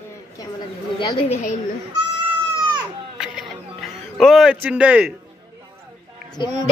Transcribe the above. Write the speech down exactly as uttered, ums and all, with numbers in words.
Camera झ्यालदेखि देखाइन्न। ओइ चिन्डे।